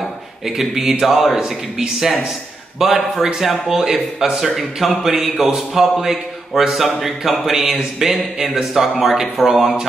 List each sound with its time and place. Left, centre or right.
0.5 s speech: centre